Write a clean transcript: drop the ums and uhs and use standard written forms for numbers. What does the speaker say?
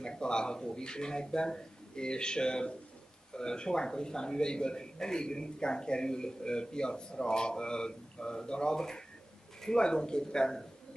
Megtalálható vitrinekben, és Sovánka István műveiből elég ritkán kerül piacra darab. Tulajdonképpen